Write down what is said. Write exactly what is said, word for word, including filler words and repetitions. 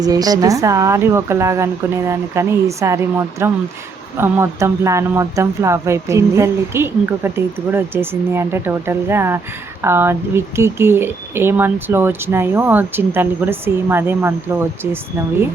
ప్రతిసారి ఒకలాగా అనుకునేదాన్ని, కానీ ఈసారి మాత్రం మొత్తం ప్లాన్ మొత్తం ఫ్లాప్ అయిపోయింది. తల్లికి ఇంకొక టీత్ కూడా వచ్చేసింది. అంటే టోటల్గా విక్కీకి ఏ మంత్స్లో వచ్చినాయో చింతల్లి కూడా సేమ్ అదే మంత్లో వచ్చేసినవి.